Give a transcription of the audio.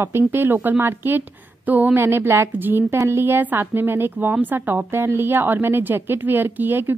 Shopping पे local market. तो मैंने ब्लैक जीन पहन लिया है, साथ में मैंने एक वार्म सा टॉप पहन लिया और मैंने जैकेट वेयर की है। क्योंकि।